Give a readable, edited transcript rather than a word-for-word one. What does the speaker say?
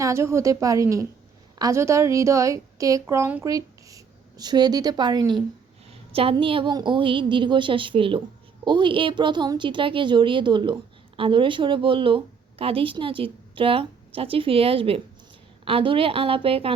আজও হতে পারেনি, আজও তার হৃদয়কে কংক্রিট ছুঁয়ে দিতে পারেনি। চাঁদনী এবং ওহি দীর্ঘশ্বাস ফেলল। ওহি এই প্রথম চিত্রাকে জড়িয়ে ধরল, আদরের স্বরে বলল, কাঁদিস না চিত্রা, চাচি ফিরে আসবে। আদুরে আলাপে।